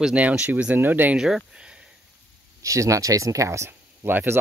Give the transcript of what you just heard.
Was down, she was in no danger. She's not chasing cows. Life is